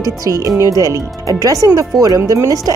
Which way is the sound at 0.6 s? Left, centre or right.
Right.